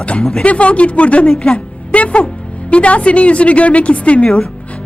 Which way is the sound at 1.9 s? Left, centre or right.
Left.